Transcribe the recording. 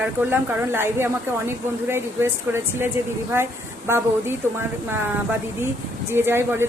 করলাম, কারণ লাইভে আমাকে অনেক বন্ধুরাই রিকোয়েস্ট করেছিলে যে দিদিভাই বা বৌদি তোমার বা দিদি যে যাই বলে।